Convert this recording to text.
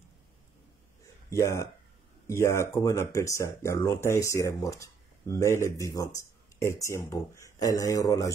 Il y a, comment on appelle ça? Il y a longtemps, elle serait morte. Mais elle est vivante. Elle tient bon. Elle a un rôle à